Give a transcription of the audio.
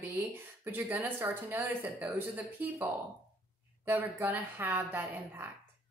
Be, but you're going to start to notice that those are the people that are going to have that impact.